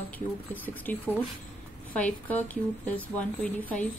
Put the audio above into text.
Cube is 64, 5 का cube is 125।